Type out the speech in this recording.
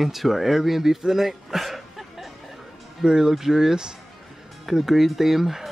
Into our Airbnb for the night. Very luxurious. Got a green theme.